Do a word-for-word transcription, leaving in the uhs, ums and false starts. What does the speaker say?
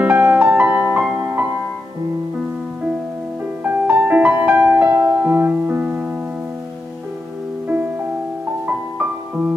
(no speech)